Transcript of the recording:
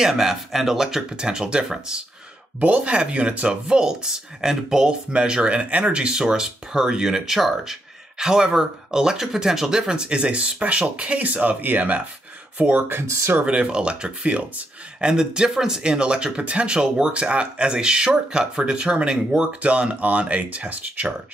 EMF and electric potential difference. Both have units of volts, and both measure an energy source per unit charge. However, electric potential difference is a special case of EMF for conservative electric fields. And the difference in electric potential works out as a shortcut for determining work done on a test charge.